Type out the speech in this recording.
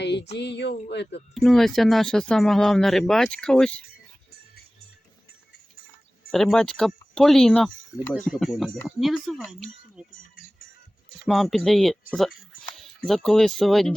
Иди ее в этот. Вернулася наша сама головна рибачка ось. Рибачка Поліна. Рибачка Поля, да? Не взувай, не взувай. Давай. Мама піде її заколисувати.